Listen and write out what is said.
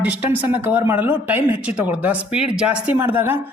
ಡಿಸ್ಟೆನ್ಸನ್ನು cover ಮಾಡಲು time ಹೆಚ್ಚು ತಗೊಳುತ್ತೆ. ಸ್ಪೀಡ್ ಜಾಸ್ತಿ ಮಾಡಿದಾಗ.